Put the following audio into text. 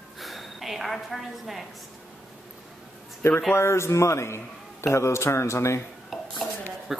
Hey, our turn is next. It requires money to have those turns, honey.